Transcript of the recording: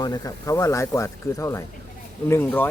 นะครับคำว่าหลายกว่าคือเท่าไหร่